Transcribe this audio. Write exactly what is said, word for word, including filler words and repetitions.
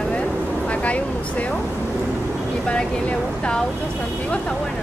A ver, acá hay un museo y para quien le gusta autos antiguos está bueno.